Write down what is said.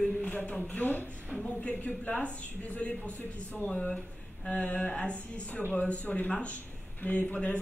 Nous attendions. Il manque quelques places. Je suis désolée pour ceux qui sont assis sur les marches, mais pour des raisons